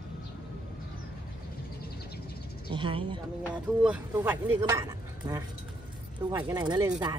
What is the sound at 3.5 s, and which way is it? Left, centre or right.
Speech, centre.